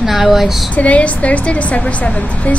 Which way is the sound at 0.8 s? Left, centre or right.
Left.